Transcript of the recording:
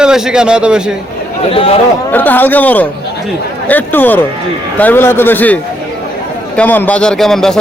বেশি কেন এত বেশি? এটা তো হালকা বড়, একটু বড়, তাই বলে এত বেশি? কেমন বাজার, কেমন বেচা?